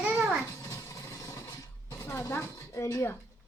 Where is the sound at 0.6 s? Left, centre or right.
Left.